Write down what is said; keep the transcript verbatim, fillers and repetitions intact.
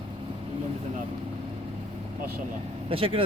Cümlemizden abi. Maşallah. Teşekkür ederim.